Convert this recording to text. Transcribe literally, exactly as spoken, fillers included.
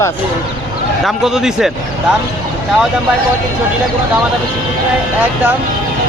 দাম কত দিচ্ছেন? দাম চাওয়া দাম ভাই পঁয়ত্রিশশো, দিলে কোনো দামাদামি সুযোগ নাই, একদম।